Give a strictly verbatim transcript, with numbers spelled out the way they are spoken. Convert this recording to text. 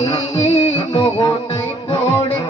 মোহনায় পড়ে।